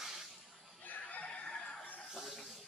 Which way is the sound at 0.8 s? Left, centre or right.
Left.